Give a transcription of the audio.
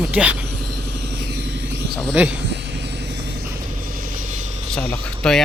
এতিয়া চাব দেই, চাই লওক। তৈয়াৰ।